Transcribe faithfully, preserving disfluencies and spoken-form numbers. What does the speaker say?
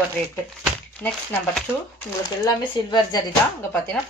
Rate. Next number two. உங்களுக்கு எல்லாமே silver zari தான். இங்கே பார்த்தீங்கன்னா.